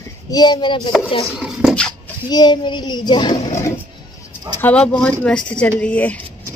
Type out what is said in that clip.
ये है मेरा बच्चा, ये है मेरी लीजा। हवा बहुत मस्त चल रही है।